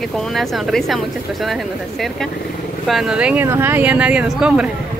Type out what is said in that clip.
Con una sonrisa muchas personas se nos acercan. Cuando nos ven enojadas ya nadie nos compra.